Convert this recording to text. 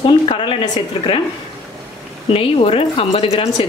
Spoon கடலை எண்ணெய் சேர்த்துருக்குறேன். நெய் ஒரு 50 கிராம்.